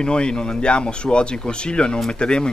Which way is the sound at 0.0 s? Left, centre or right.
Left.